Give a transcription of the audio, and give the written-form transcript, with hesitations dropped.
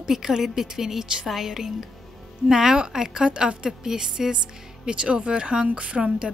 Pickle it between each firing. Now I cut off the pieces which overhung from the